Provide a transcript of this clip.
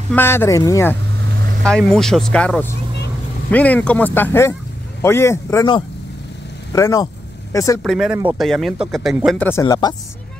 Madre mía, hay muchos carros. Miren cómo está, ¿eh? Oye, Reno, Reno, ¿es el primer embotellamiento que te encuentras en La Paz?